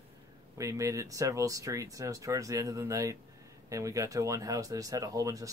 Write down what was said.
We made it several streets, and it was towards the end of the night, and we got to one house that just had a whole bunch of